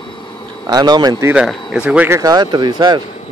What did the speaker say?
Ah, no, mentira. Ese fue que acaba de aterrizar.